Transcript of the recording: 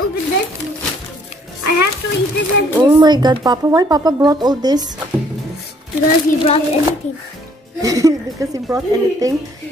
Open this. I have to eat this and Oh my God, Papa. Why Papa brought all this? Because he brought anything. Because he brought anything.